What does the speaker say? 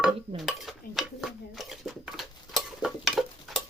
นิดหนึ่ง En køer her.